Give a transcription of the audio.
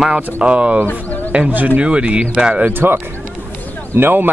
Amount of ingenuity that it took. No.